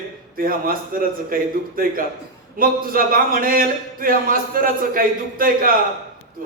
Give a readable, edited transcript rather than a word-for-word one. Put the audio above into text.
तू ह्या मास्तराचं काही दुखतंय का? मग तुझा बा म्हणेल, तू ह्या मास्तराचं काही दुखतंय का? तू.